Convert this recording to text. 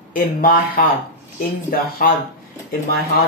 In my heart, in the heart, in my heart.